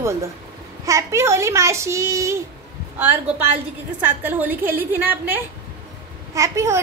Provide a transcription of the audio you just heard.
बोल दो हैप्पी होली मासी। और गोपाल जी के साथ कल होली खेली थी ना आपने, हैप्पी होली।